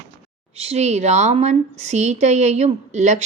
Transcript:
Sriraman சீதையையும்.